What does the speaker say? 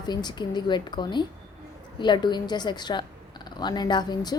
Inch కిందికి పెట్టుకొని ఇలా 2 inches extra 1.5 inch.